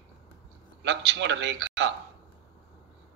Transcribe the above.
Lakshman Rekha.